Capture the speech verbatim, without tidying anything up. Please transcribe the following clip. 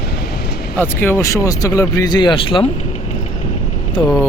আজকে অবশ্য পোস্তগোলা ব্রিজেই আসলাম। তো।